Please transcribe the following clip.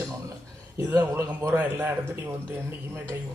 ஒன்று. இதுதான் உலகம் பூரா எல்லா இடத்துலையும் வந்து என்றைக்குமே கை.